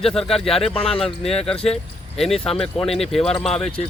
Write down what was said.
રાજ્ય સરકાર જ્યારે પણ આ નિર્ણય કરશે, એની સામે કોણ એની ફેવરમાં આવે છે.